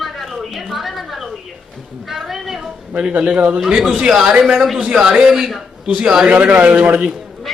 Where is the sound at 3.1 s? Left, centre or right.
Right.